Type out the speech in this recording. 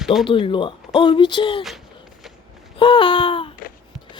너도 일로 와. 어, 미친! 아!